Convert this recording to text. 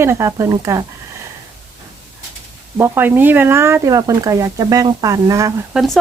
นะคะ เพิ่นก็ บ่ค่อยมีเวลาที่ว่าเพิ่นก็อยากจะแบ่งปันนะคะ เพิ่น